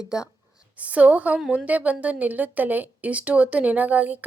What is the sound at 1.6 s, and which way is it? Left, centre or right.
A woman's voice, centre.